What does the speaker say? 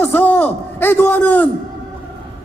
애도하는.